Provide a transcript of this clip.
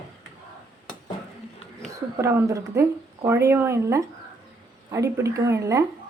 சூப்பராக வந்திருக்குது. குழையவும் இல்லை, அடி பிடிக்கவும் இல்லை.